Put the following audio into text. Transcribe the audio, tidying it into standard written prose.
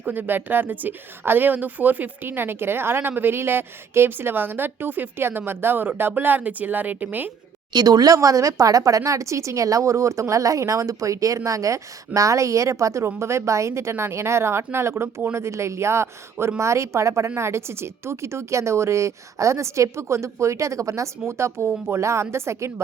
கொஞ்சம் பெட்டராக இருந்துச்சு. அதுவே வந்து 450ன்னு நினைக்கிறேன். ஆனால் நம்ம வெளியில் கேஎஃப்சியில் வாங்கினா 250 அந்த மாதிரி தான் வரும். டபுளாக இருந்துச்சு எல்லா ரேட்டுமே. இது உள்ளே வந்ததுமே படபடன்னு அடிச்சிக்கிச்சிங்க. எல்லாம் ஒருத்தவங்களா லைனாக வந்து போயிட்டே இருந்தாங்க. மேலே ஏற பார்த்து ரொம்பவே பயந்துட்டேன் நான். ஏன்னா ராட்னால கூட போனதில்லை இல்லையா, ஒரு மாதிரி படபடன்னு அடிச்சிச்சு. தூக்கி தூக்கி அந்த ஒரு அதாவது அந்த ஸ்டெப்புக்கு வந்து போயிட்டு அதுக்கப்புறம் தான் ஸ்மூத்தாக போகும் போல். அந்த செகண்ட்.